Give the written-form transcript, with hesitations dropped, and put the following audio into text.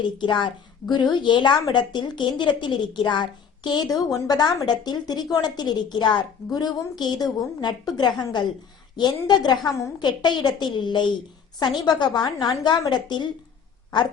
இருக்கிறார். குரு 7ஆம் இடத்தில் கேந்திரத்தில் இருக்கிறார். கேது 9ஆம் இடத்தில் திரிகோணத்தில் இருக்கிறார். குருவும் கேதுவும் நட்பு கிரகங்கள். எந்த கிரகமும் கெட்ட இடத்தில் இல்லை. சனி பகவான் 4ஆம் இடத்தில்.